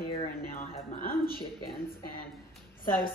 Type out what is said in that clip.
Here, and now I have my own chickens. And so